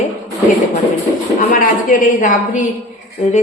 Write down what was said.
খেতে পারবেন। আমার আজকের এই রাবড়ির।